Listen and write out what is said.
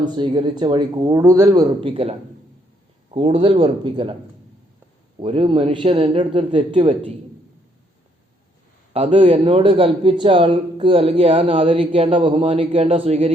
സ്വീകരിച്ച വഴി കൂടുതൽ വെറുപ്പിക്കലാണ്, കൂടുതൽ വെറുപ്പിക്കലാണ്. ഒരു മനുഷ്യൻ എന്റെ അടുത്തൊരു തെറ്റ് പറ്റി, അത് എന്നോട് കൽപ്പിച്ച ആൾക്ക് അല്ലെങ്കിൽ ഞാൻ ആദരിക്കേണ്ട, ബഹുമാനിക്കേണ്ട, സ്വീകരിക്കേണ്ട.